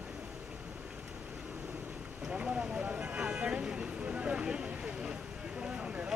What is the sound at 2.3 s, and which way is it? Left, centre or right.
Vehicle, right.